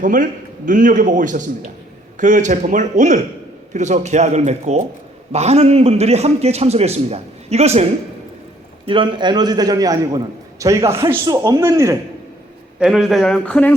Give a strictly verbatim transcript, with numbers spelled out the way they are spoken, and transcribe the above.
제품을 눈여겨보고 있었습니다. 그 제품을 오늘 비로소 계약을 맺고 많은 분들이 함께 참석했습니다. 이것은 이런 에너지 대전이 아니고는 저희가 할 수 없는 일을 에너지 대전은 큰 행사.